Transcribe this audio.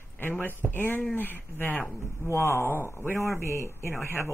And within that wall, we don't want to be, you know, have a